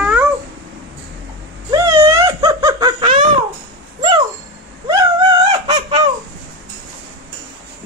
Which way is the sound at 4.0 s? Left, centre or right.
Centre.